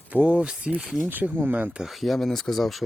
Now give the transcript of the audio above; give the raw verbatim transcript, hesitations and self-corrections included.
По всіх інших моментах я би не сказав, що.